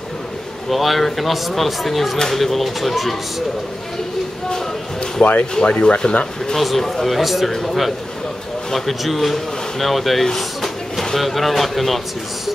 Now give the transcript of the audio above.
Well, I reckon us Palestinians never live alongside Jews. Why? Why do you reckon that? Because of the history we've had. Like a Jew nowadays, they don't like the Nazis.